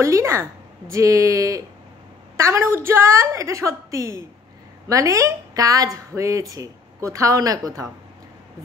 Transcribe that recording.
বললি না যে, তার মানে উজ্জ্বল, এটা সত্যি, মানে কাজ হয়েছে কোথাও না কোথাও।